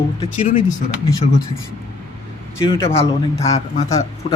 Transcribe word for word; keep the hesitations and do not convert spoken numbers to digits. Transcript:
একটা চিরুনি দিছে ওরা নিসর্গ থেকে। চিরুনিটা ভালো, অনেক ধার, মাথা ফুটা।